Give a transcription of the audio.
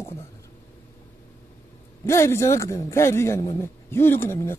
行われる。ガイリじゃなくてね、ガイリ以外にもね、有力な皆。